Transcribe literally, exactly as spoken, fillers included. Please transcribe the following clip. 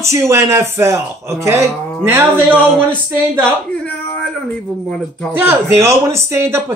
You, N F L, okay? Oh, now they all want to stand up. You know, I don't even want to talk about No, they all want to stand up.